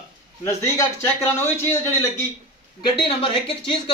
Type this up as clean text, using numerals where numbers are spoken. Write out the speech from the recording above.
نزدیک آ کے چیک کرانا، اوہی چیز جیہڑی لگی۔ گڈی نمبر، اک اک چیز۔